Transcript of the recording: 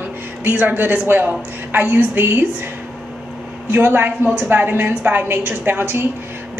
These are good as well. I use these Your Life Multivitamins by Nature's Bounty.